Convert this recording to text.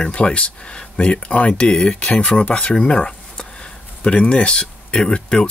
In place. The idea came from a bathroom mirror, but in this it was built.